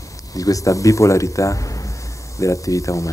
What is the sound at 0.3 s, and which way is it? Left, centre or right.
A man's voice, left.